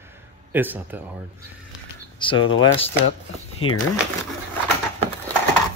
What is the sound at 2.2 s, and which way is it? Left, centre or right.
Speech, centre.